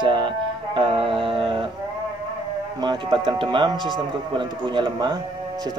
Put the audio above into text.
Mengakibatkan demam, sistem kekebalan tubuhnya lemah, sistem.